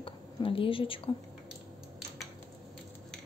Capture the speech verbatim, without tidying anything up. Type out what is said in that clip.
На ліжечко.